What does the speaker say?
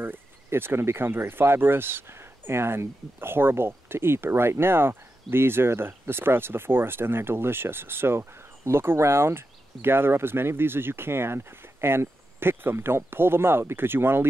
It's going to become very fibrous and horrible to eat. But right now, these are the sprouts of the forest, and they're delicious. So look around, gather up as many of these as you can, and pick them. Don't pull them out because you want to leave.